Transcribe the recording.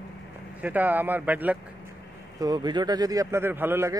সেটা আমার bad luck. তো ভিডিওটা যদি আপনাদের ভালো লাগে।